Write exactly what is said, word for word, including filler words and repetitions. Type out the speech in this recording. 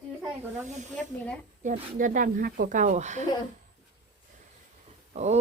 ชื่อใช่ก็น้องยังเจ็บนี่แหละ อย่าอย่าดังฮักกว่าเก่าอะ โอ้